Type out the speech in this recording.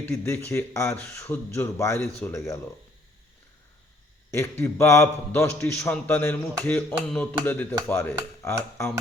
এটি দেখে আর সহ্যর বাইরে চলে গেল। একটি বাপ 10টি সন্তানের মুখে অন্ন তুলে দিতে পারে, আর।